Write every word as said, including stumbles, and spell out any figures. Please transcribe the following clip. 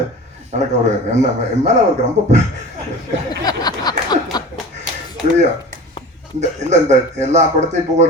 எனக்கு அவர் என்ன என் மேலே அவருக்கு ரொம்ப பிரியம். இந்த இல்லை, இந்த எல்லா படத்தையும் புகழ்.